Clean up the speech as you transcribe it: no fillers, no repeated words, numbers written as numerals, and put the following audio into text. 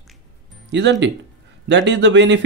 Isn't it? That is the benefit.